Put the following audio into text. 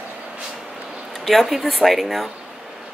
Do y'all peep this lighting though?